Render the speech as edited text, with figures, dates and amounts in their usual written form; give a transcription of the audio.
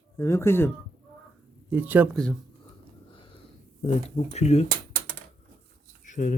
Evet kızım. Geç yap kızım. Evet, bu külü şöyle.